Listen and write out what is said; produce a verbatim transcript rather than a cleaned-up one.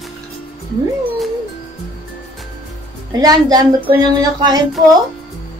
Mm. Ala, ang dami ko nang nakain po.